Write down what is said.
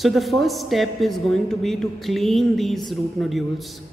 So the first step is going to be to clean these root nodules.